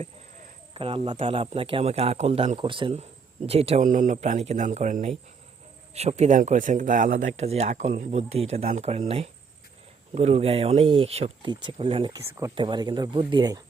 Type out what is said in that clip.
কারণ আল্লাহ তাআলা আপনাকে আমাকে আকল দান করছেন, যেটা অন্য অন্য প্রাণীকে দান করেন নাই। শক্তি দান করেছেন, কিন্তু আলাদা একটা যে আকল বুদ্ধি এটা দান করেন নাই। গরুর গায়ে অনেক শক্তি, ইচ্ছে করলে অনেক কিছু করতে পারে, কিন্তু ওর বুদ্ধি নাই।